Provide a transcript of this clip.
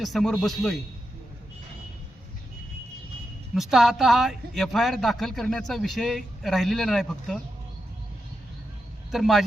समोर बसलोय. नुसता आता हा FIR दाखल करण्याचा विषय राहिलेला नाही फक्त, तर माझी.